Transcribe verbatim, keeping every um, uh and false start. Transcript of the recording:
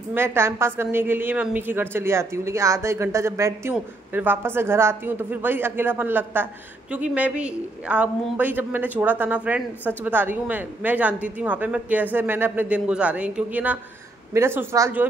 मैं time pass करने के लिए मैं अम्मी के घर चली आती हूँ, लेकिन आधा एक घंटा जब बैठती हूँ फिर वापस से घर आती हूँ तो फिर वही अकेलापन लगता है। क्योंकि मैं भी मुंबई जब मैंने छोड़ा था ना फ्रेंड, सच बता रही हूँ मैं मैं जानती थी वहाँ पे मैं कैसे मैंने अपने दिन गुजारे हैं। क्योंकि ना मेरा ससुराल जो है।